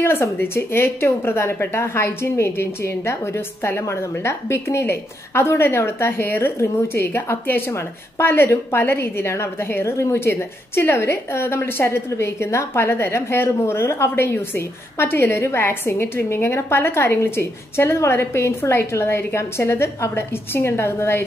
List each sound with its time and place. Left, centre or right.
0.0 s a woman's voice: left